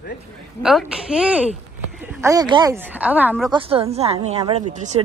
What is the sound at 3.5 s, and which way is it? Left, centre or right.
Speech, centre.